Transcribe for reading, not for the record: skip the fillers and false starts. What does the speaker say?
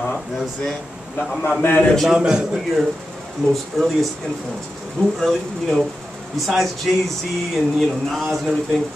You know what I'm saying? No, I'm not mad at you. Not mad at your most earliest influences. Like who early, you know, besides Jay-Z and, you know, Nas and everything.